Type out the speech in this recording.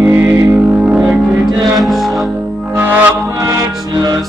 The redemption, the purchase.